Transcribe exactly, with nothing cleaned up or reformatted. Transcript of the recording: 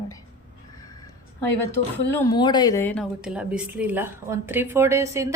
ನೋಡಿ, ಇವತ್ತು ಫುಲ್ಲು ಮೋಡ ಇದೆ, ಏನೋ ಗೊತ್ತಿಲ್ಲ, ಬಿಸಿಲಿಲ್ಲ. ಒಂದು ತ್ರೀ ಫೋರ್ ಡೇಸಿಂದ.